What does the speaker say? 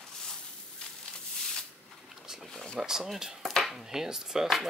Let's leave it on that side. And here's the first